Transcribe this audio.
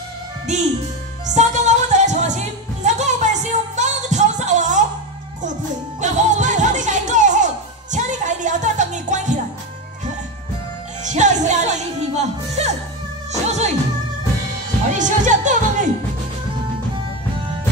你3工后我就来娶亲，毋通阁有白想，毋通阁偷走哦。我拜托你共伊顾好，请你共伊掠倒转去关起来。请你回转你去吧。小翠，予你小姐倒转去。